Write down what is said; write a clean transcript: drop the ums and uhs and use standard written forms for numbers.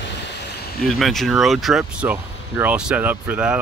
You had mentioned road trips, so you're all set up for that.